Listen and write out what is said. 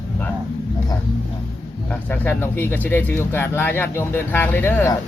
นะครับ สังคัญหลวงพี่ก็จะได้ถือโอกาสลาญาติโยมเดินทางเลยเด้อ ครับ